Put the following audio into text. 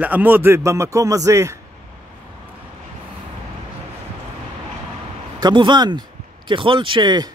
לעמוד במקום הזה. כמובן, ככל.